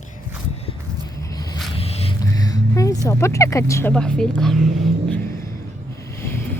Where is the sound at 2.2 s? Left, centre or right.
Centre.